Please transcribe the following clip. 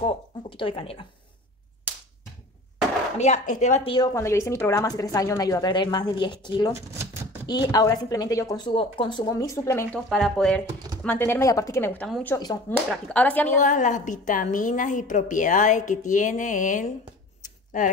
Un poquito de canela. Amiga, este batido, cuando yo hice mi programa hace 3 años, me ayudó a perder más de 10 kilos. Y ahora simplemente yo consumo mis suplementos para poder mantenerme, y aparte que me gustan mucho y son muy prácticos. Ahora sí, amiga, todas las vitaminas y propiedades que tiene él. La verdad.